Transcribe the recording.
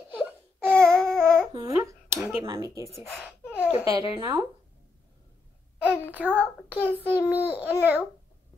Give mommy kisses. You're better now? And stop kissing me. And.